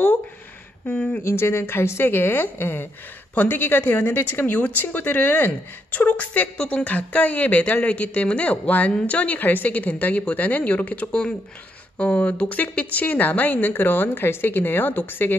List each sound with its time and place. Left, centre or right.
0.8 s speech: left
1.2 s a woman's voice: left
11.1 s speech: centre
12.0 s a woman's voice: left